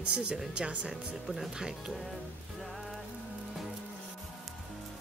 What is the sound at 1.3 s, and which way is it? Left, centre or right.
Speech, centre.